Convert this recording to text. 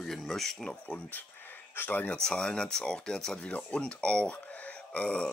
Gehen möchten, aufgrund steigender Zahlen jetzt auch derzeit wieder und auch